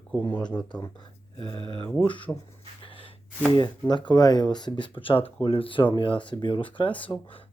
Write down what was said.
Яку можна там вужчу. І наклеїв собі спочатку олівцем, я собі розкреслив.